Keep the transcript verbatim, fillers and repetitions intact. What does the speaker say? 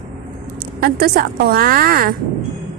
Adto sa ako ha.